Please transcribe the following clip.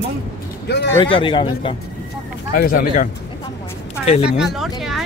Uy, qué rica está. Ay, que está rica. El limón.